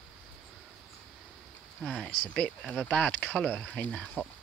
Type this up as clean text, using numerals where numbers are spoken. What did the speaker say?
It's a bit of a bad colour in the hot